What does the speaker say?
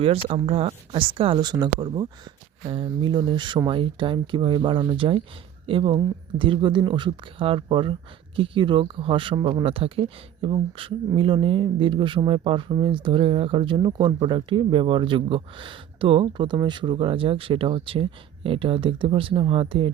Viewers, আমরা আজকে আলোচনা করব মিলনের সময় টাইম কীভাবে বাড়ানো যায় এবং দীর্ঘদিন ওষুধ খাওয়ার পর কী কী রোগ হওয়ার সম্ভাবনা থাকে এবং মিলনে দীর্ঘ সময় পারফরমেন্স ধরে রাখার জন্য কোন প্রোডাক্টটি ব্যবহারযোগ্য। তো প্রথমে শুরু করা যাক, সেটা হচ্ছে এটা দেখতে পাচ্ছেন আমার হাতে।